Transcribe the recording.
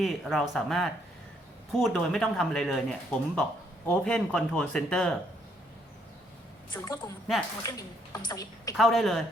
เราสามารถ พูดโดยไม่ต้องทำอะไรเลยเนี่ย ผมบอก Open Control Center ศูนย์ควบคุม เนี่ย โหมดเครื่องบินปุ่มสวิตช์ปิด เข้าได้เลย